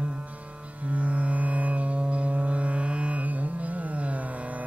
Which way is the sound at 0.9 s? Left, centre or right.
Right.